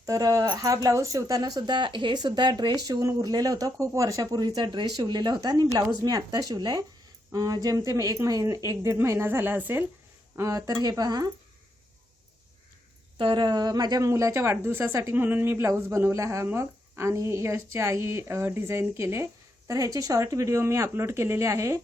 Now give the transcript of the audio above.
तर हा ब्लाऊज शिवताना सुद्धा हे सुद्धा ड्रेस शिवून उरलेलं होतं. खूप वर्षापूर्वीचा ड्रेस शिवलेला होता आणि ब्लाऊज मी आत्ता शिवला आहे. जेमतेम एक महिना, 1-1.5 महिना झाला असेल. तर हे पहा. तर माझ्या मुलाच्या वाढदिवसासाठी म्हणून मी ब्लाऊज बनवला हा मग आणि यशची आई डिझाईन केले. तर ह्याची शॉर्ट व्हिडिओ मी अपलोड केलेली आहे.